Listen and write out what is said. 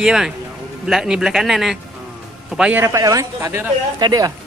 Ya bang. Belah ni belah kanan eh. Oh, payah dapat dah bang. Tak ada dah. Tak ada lah.